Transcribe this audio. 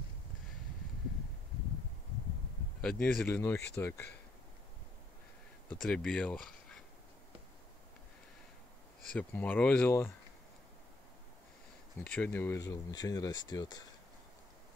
Одни зеленухи только, да три белых. Все поморозило, ничего не выжило, ничего не растет.